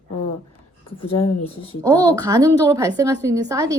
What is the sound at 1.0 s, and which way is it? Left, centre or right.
Speech, left.